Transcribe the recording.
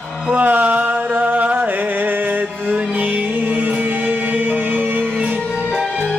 笑えずに。